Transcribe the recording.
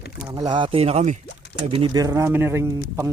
Nangalahati na kami. Ay, binibira namin ring pang.